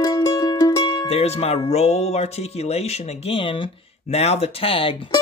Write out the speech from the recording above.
There's my roll articulation again. Now the tag.